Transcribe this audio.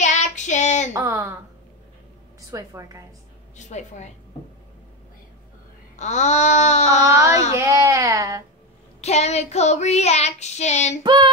Reaction. Just wait for it, guys. Just wait for it. Oh, yeah. Chemical reaction. Boom!